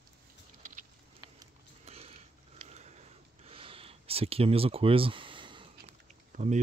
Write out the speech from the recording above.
Esse aqui é a mesma coisa. Tá meio